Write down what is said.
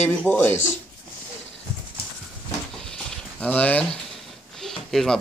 Baby boys. And then here's my